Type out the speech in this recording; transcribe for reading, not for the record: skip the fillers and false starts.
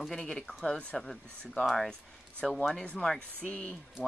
I'm going to get a close-up of the cigars. So one is marked C,